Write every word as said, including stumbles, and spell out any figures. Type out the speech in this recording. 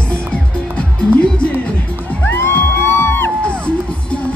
You did.